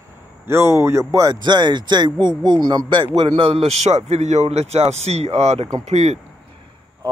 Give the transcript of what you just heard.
Yo, your boy James J Woo Woo, and I'm back with another little short video. Let y'all see the completed